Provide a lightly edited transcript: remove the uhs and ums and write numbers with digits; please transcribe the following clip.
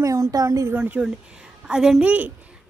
మేము ఉంటామండి. ఇదిగోండి చూడండి, అదండి.